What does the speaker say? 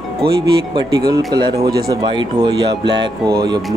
कोई भी एक पर्टिकुलर कलर हो, जैसे वाइट हो या ब्लैक हो या ब्लू।